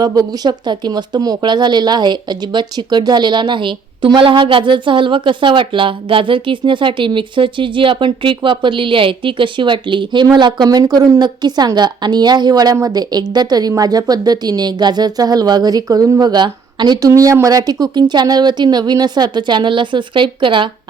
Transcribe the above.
बघू शकता की मस्त मोकळा झालेला आहे, अजिबात चिकट झालेला नाही. तुम्हाला हा गाजरचा हलवा कसा वाटला? गाजर किसण्यासाठी मिक्सरची जी आपण ट्रिक वापरलेली आहे ती कशी वाटली हे मला कमेंट करून नक्की सांगा. आणि या हिवाळ्यामध्ये एकदा तरी माझ्या पद्धतीने गाजरचा हलवा घरी करून बघा. आणि तुम्ही या मराठी कुकिंग चॅनलवरती नवीन असाल तर चॅनलला सबस्क्राईब करा.